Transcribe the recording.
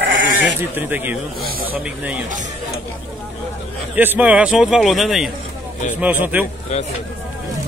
230 aqui, viu? Nosso amigo Neinho. Esse maior já são outro valor, né, Neinho? Esse maior são teu? 300.